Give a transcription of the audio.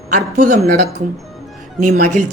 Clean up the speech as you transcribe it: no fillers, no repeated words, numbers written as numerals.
அற்புதம் நடக்கும். நீ மகிழ்ச்சி.